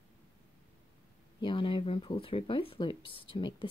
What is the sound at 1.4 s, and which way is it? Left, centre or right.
Speech, centre.